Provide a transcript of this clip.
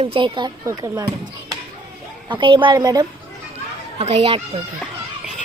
एक आटपळकर मॅडम. काही माळ मॅडम, काही आटपळकर.